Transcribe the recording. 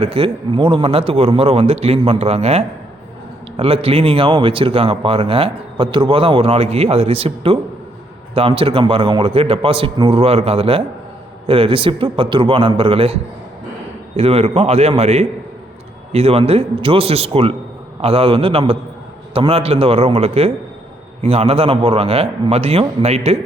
இருக்குது. 3 மணி நேரத்துக்கு ஒரு முறை வந்து க்ளீன் பண்ணுறாங்க. நல்லா க்ளீனிங்காகவும் வச்சுருக்காங்க பாருங்கள். 10 ரூபா தான் ஒரு நாளைக்கு. அது ரிசிப்ட்டும் இதை அமைச்சிருக்கேன் பாருங்கள். உங்களுக்கு டெபாசிட் 100 ரூபா இருக்கும். அதில் இதில் ரிசிப்ட்டு 10 ரூபா நண்பர்களே. இதுவும் இருக்கும். அதே மாதிரி இது வந்து ஜோஸ் ஸ்கூல், அதாவது வந்து நம்ம தமிழ்நாட்டிலேருந்து வர்றவங்களுக்கு இங்கே அன்னதானம் போடுறாங்க. மதியம் நைட்டு.